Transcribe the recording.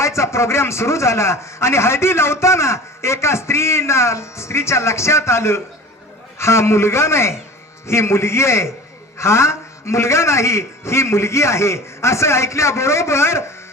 Programme सुरू झाला आणि हळदी लावताना एका स्त्रीच्या लक्षात आलं, हा मुलगा नाही, ही मुलगी आहे. हा मुलगा नाही, ही मुलगी आहे. असं ऐकल्याबरोबर.